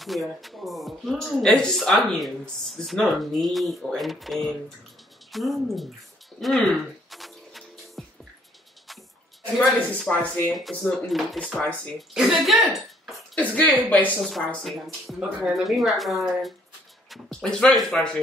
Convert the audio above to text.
Yeah. Oh. It's just onions. There's no meat or anything. This is spicy. It's not, it's spicy. Is it good? It's good, but it's so spicy. Okay, let me wrap mine. It's very spicy.